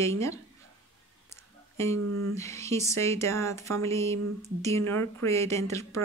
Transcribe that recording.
Jainer, and he said that family dinner create enterprise.